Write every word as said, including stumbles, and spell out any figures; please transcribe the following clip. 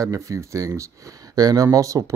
Adding a few things, and I'm also